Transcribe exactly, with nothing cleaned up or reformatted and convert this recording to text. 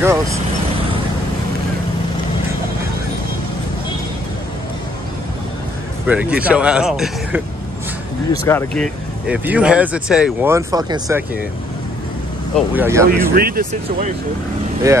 Goes. Better get your ass. You just gotta get. If you, you know, hesitate one fucking second. Oh, we gotta get. Well, you read the situation. Yeah.